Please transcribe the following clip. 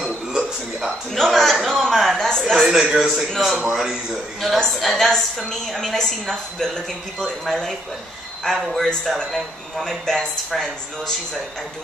Looks and your acting. No man, no man. That's you know, girls think no. Samardi's. No, that's for me. I mean, I see enough good-looking people in my life, but I have a weird style. Like one of my best friends knows, she's like, I do.